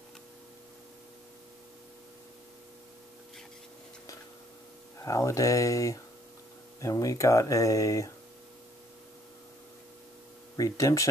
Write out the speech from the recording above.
Halliday, and we got a redemption.